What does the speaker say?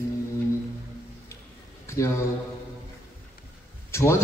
그냥 저한테.